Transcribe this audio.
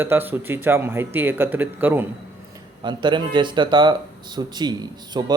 सूचीच्या माहिती एकत्रित करून अंतरिम ज्येष्ठता सूचीसोबत.